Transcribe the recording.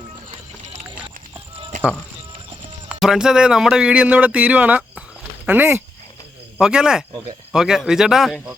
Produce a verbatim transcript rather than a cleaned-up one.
ആ ഫ്രണ്ട്സ്, അതെ, നമ്മുടെ വീഡിയോ ഇന്ന് ഇവിടെ തീരുവാണ്. അണ്ണേ, ഓക്കെ അല്ലേ? ഓക്കെ. ഓക്കെ വിജേട്ടാ.